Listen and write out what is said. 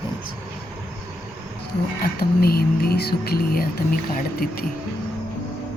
So आता मेहंदी सुकली आहे, आता मी काढते ती.